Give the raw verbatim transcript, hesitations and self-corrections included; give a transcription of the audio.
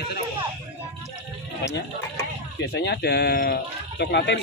Makanya biasanya ada coklatnya.